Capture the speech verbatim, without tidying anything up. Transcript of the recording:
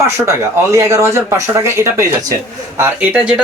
পাঁচশো টাকা, অনলি এগারো হাজার পাঁচশো টাকা এটা পেয়ে যাচ্ছেন। আর এটা যেটা।